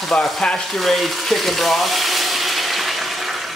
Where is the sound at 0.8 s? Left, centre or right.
Centre.